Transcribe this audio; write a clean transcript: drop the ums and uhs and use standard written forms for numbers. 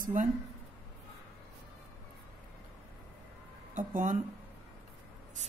1 upon.